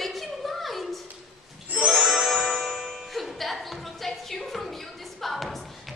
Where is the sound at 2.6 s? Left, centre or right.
Centre.